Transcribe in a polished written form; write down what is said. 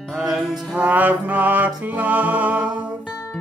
And have not love,